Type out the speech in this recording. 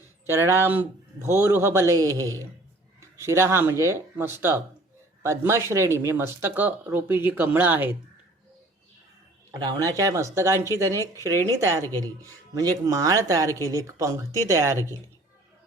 चरणांभोरुह बलेहे. शिरहा म्हणजे मस्तक, पद्मश्रेणी म्हणजे मस्तकरूपी जी कमळं आहेत, रावणाच्या मस्तकांची त्याने एक श्रेणी तयार केली, म्हणजे एक माळ तयार केली, एक पंक्ती तयार केली.